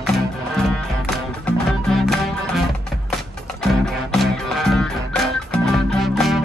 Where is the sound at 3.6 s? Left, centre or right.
Centre.